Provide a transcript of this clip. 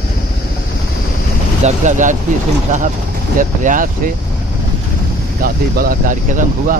Doctor RP Singh साहब के प्रयास से काफ़ी बड़ा कार्यक्रम हुआ।